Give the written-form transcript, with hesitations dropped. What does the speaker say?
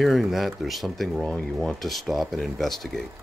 Hearing that there's something wrong, you want to stop and investigate.